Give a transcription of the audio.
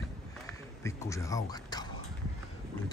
Pikkusen haukattavaa.